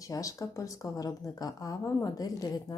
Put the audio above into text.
Чашка польського виробника Ава, модель.